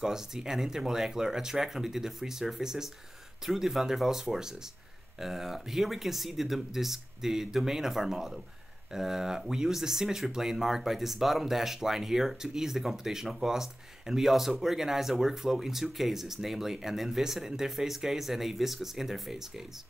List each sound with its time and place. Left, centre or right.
0.0 s speech: centre